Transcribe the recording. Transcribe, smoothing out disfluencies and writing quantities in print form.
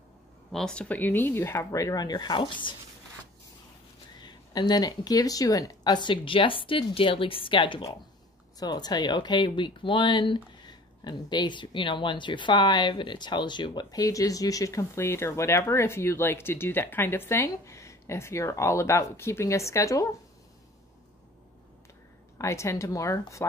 Most of what you need you have right around your house. And then it gives you a suggested daily schedule. So it'll tell you, okay, week 1 and day, 1 through 5, and it tells you what pages you should complete or whatever if you like to do that kind of thing. If you're all about keeping a schedule. I tend to more fly